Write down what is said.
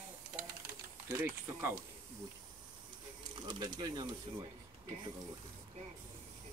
Turėčiau sukaut būt. Nu, bet gali nenusinuodysi, kaip tu galvoji.